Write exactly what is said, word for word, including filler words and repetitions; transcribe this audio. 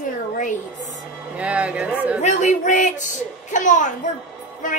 Race. Yeah, I guess so. Really rich? Come on, we're.